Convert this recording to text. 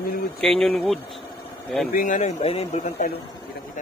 Canyon Woods. Ayan. Ito yung ano, ayun yung Bulkan Taal. Kitang-kita.